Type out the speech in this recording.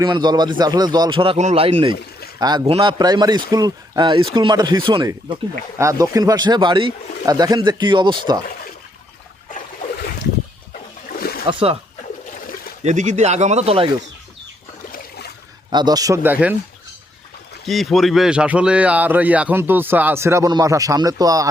পরিমাণ জল বাঁধিছে, আসলে জল সরা কোনো লাইন নেই। ঘোনা primary school, school মাঠের পিছনে দক্ষিণ পাশে বাড়ি। দেখেন যে কি অবস্থা। আচ্ছা, এদিকে দিয়ে আগামাথা তলায় গেছে। দর্শক দেখেন কি পরিবেশ আসলে। আর এই এখন তো শ্রাবণ মাস, আর সামনে তো।